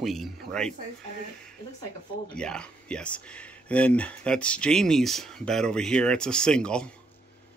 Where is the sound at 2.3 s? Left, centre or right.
Centre.